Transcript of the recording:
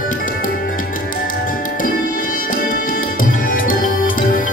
(no speech)